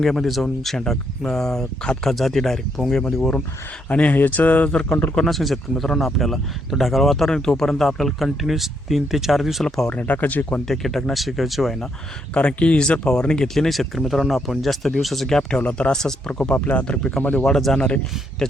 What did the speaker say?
पोंग्यामध्ये जाऊन शेंडा खात खात जाते डायरेक्ट पोंग्यामध्ये वरून. आणि ह्याचं जर कंट्रोल करणार असेल शेतकरी मित्रांनो आपल्याला, तर ढगाळ वातावरण आहे तोपर्यंत आपल्याला कंटिन्युअस 3 ते 4 दिवसाला फवारणी टाकायची, कोणत्या कीटकनाशकाची होईना. कारण की ही जर फवारणी घेतली नाही शेतकरी मित्रांनो, आपण जास्त दिवसाचा गॅप ठेवला तर असाच प्रकोप आपल्या अद्रक पिकामध्ये वाढत जाणार आहे.